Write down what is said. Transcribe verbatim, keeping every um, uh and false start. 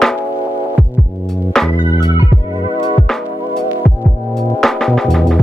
(no speech)